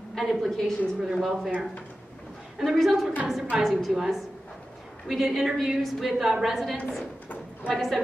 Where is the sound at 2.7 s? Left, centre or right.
Centre.